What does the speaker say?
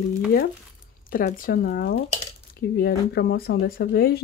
Lia, tradicional, que vieram em promoção dessa vez.